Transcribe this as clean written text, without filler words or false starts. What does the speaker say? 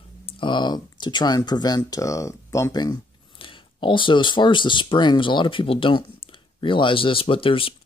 to try and prevent bumping. Also, as far as the springs, a lot of people don't realize this, but there's